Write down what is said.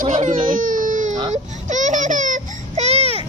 Wala na eh. Ha?